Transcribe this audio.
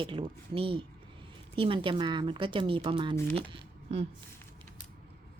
หลุดนี่ ที่มันจะมามันก็จะมีประมาณนี้